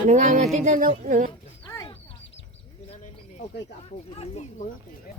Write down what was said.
Nangangati na daw. Okay ka po. Mga.